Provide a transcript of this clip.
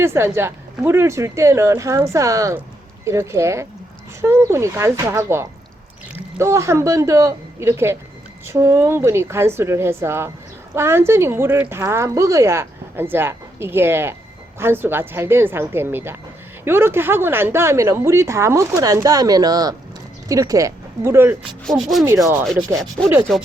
그래서 이제 물을 줄 때는 항상 이렇게 충분히 관수하고 또 한 번 더 이렇게 충분히 관수를 해서 완전히 물을 다 먹어야 이제 이게 관수가 잘 된 상태입니다. 요렇게 하고 난 다음에는 물이 다 먹고 난 다음에는 이렇게 물을 뿜뿜이로 이렇게 뿌려줘.